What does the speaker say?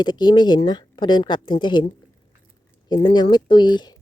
ตะกี้ไม่เห็นนะ พอเดินกลับถึงจะเห็น เห็นมันยังไม่ตุย